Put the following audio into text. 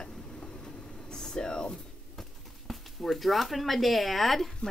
So we're dropping my dad.